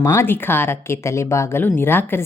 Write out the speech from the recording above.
ಕ್ರಮಾಧಿಕಾರಕ್ಕೆ ತಲೆಬಾಗಲು ನಿರಾಕರಿಸಿದರು.